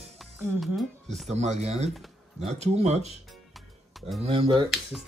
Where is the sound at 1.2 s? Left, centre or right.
Right.